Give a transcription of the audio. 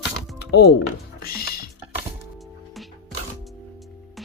Oh.